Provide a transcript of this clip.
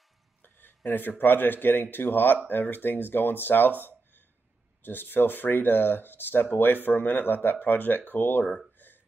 And if your project's getting too hot, everything's going south, just feel free to step away for a minute, let that project cool, or